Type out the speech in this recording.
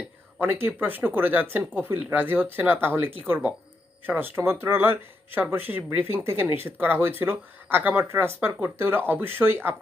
অনেকেই প্রশ্ন করে যাচ্ছেন, কফিল রাজি হচ্ছে না, তাহলে কি করব? স্বরাষ্ট্র মন্ত্রণালয়ের সর্বশেষ ব্রিফিং থেকে নিষেধ করা হয়েছিল, আকামা ট্রান্সফার করতে হলে অবশ্যই।